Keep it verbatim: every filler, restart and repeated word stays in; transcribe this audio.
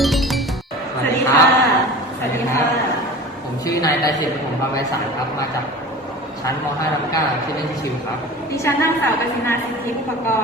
สวัสดีค่ะ สวัสดีค่ะ ผมชื่อนายไตรสิทธิ์ปฐมพรไพศาลครับ มาจาก ชั้นม .ห้า ทับเก้าชื่อเล่นชื่อชิวครับ ดิฉันนางสาวกสินาสิทธิอุปกรณ์